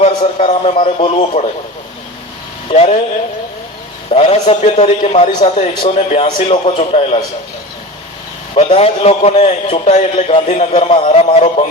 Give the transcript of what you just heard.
વાર સરકાર સામે મારે બોલવું પડે. ત્યારે ધારાસભ્ય તરીકે મારી સાથે 182 લોકો ચૂંટાયેલા છે. બધા જ લોકોને ચૂંટાય એટલે ગાંધીનગરમાં હારામાં હારો.